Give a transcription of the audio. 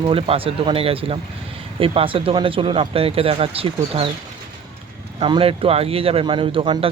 বলে পাশের দোকানে গেছিলাম। এই পাশের দোকানে চলুন আপনাদেরকে দেখাচ্ছি কোথায়। আমরা একটু আগিয়ে যাবেন, মানে ওই দোকানটা।